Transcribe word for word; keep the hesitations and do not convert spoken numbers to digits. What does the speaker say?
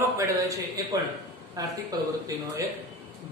આવક મેળવે છે, એ પણ આર્થિક પ્રવૃત્તિનો એક.